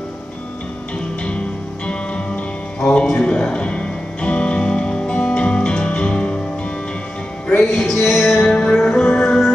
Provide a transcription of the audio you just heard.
Hold you back. Raging river.